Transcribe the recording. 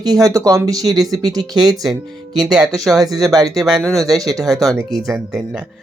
কি হয়তো কম বেশি এই রেসিপিটি খেয়েছেন, কিন্তু এত সহজে যে বাড়িতে বানানো যায় সেটা হয়তো অনেকেই জানতেন না।